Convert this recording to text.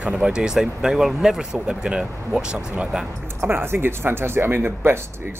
Kind of ideas they may well never have thought they were going to watch something like that. I mean, I think it's fantastic. I mean, the best